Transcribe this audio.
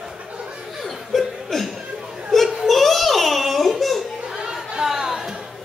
But Mom!